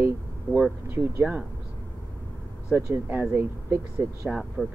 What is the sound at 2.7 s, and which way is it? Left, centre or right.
Speech, right.